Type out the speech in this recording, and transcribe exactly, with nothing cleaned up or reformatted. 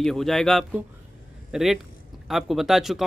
ये हो जाएगा आपको। रेट आपको बता चुका हूँ।